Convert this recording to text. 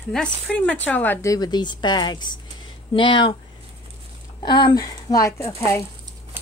And that's pretty much all I do with these bags. Now, like, okay,